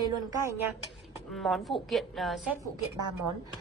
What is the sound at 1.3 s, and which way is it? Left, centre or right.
A woman's voice, centre.